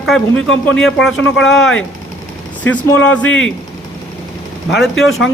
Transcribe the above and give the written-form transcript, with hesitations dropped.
ভূমিকম্প নিয়ে পড়াশোনা করা হয়? সিসমোলজি। ভারতীয়